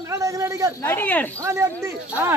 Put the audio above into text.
நாடக நடிகர் நடிகர். ஆனேட்டி.